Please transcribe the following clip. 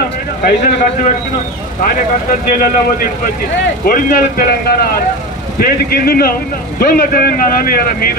పైసలు ఖర్చు పెట్టుకున్నాం, కార్యకర్తలు జైళ్ళలో పోతే ఇంటికి ఒరిజినల్ తెలంగాణ స్టేజ్ కింద ఉన్నాం, దొంగ తెలంగాణ ఇలా మీద.